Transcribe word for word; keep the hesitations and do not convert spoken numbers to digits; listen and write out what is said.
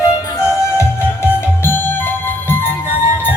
(no speech)